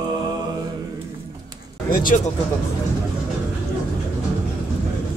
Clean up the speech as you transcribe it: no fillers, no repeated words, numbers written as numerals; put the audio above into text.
Ну и что тут этот?